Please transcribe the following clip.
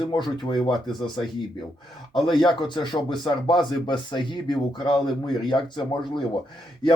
Можуть воювати за сагібів. Але як оце, щоби сарбази без сагібів украли мир? Як це можливо? Я